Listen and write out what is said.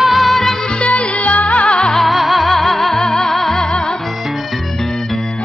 Tarantella.